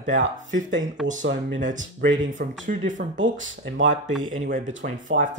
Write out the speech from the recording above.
About 15 or so minutes reading from two different books. It might be anywhere between 5 to